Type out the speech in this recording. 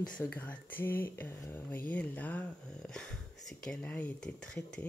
Se gratter, vous voyez là, c'est qu'elle a été traitée.